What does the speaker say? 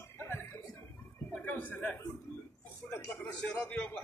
طلقنا شي راديو.